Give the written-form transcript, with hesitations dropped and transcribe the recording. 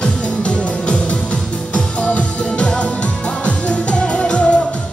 있는 대로 없으면 없는 대로.